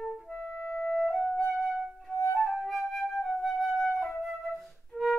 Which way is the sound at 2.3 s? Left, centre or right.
Centre.